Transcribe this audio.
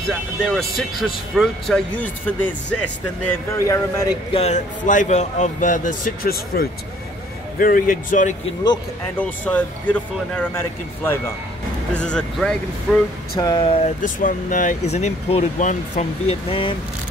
They're a citrus fruit used for their zest and their very aromatic flavor of the citrus fruit. Very exotic in look and also beautiful and aromatic in flavor. This is a dragon fruit. This one is an imported one from Vietnam.